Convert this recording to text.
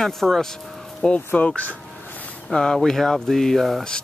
And for us old folks, we have the